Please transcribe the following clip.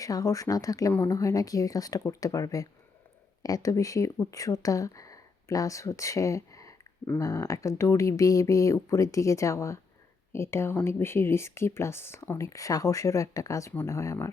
সাহস না থাকলে মনে হয় না কেউ এই কাজটা করতে পারবে। এত বেশি উচ্চতা প্লাস হচ্ছে একটা দড়ি বেয়ে বেয়ে উপরের দিকে যাওয়া, এটা অনেক বেশি রিস্কি প্লাস অনেক সাহসেরও একটা কাজ মনে হয় আমার।